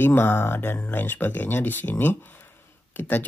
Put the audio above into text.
5 dan lain sebagainya. Di sini kita